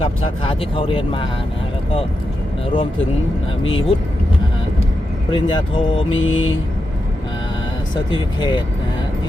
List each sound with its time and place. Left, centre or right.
0.0 s speech: left
3.6 s mantra: left
5.3 s speech: left
6.1 s mantra: left
8.1 s speech: left